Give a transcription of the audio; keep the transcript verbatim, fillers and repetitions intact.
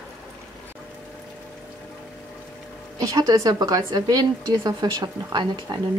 Ich hatte es ja bereits erwähnt, dieser Fisch hat noch eine kleine